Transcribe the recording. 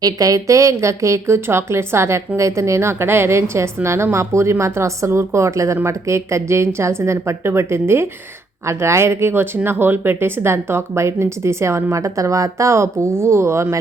ఇకైతే ఇంకా cake, chocolates ఆ రకంగా అయితే నేను అక్కడ అరేంజ్ చేస్తున్నాను. మా పూరి మాత్రం అస్సలు ఊరుకోవట్లేదు అనమాట. Cake cut చేయించాల్సిందని పట్టుబట్టింది. ఆ డ్రాయర్కి ఒక చిన్న హోల్ పెట్టేసి దాని తోక బయట నుంచి తీసామన్నమాట. తర్వాత పువ్వు.